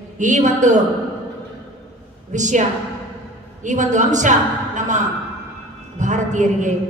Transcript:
ಈ ಒಂದು ವಿಷಯ, ಈ ಒಂದು ಅಂಶ ನಮ್ಮ ಭಾರತೀಯರಿಗೆ.